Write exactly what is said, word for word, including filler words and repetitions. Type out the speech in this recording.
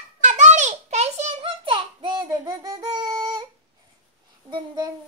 아더리 변신 합체 두두두두두 든든.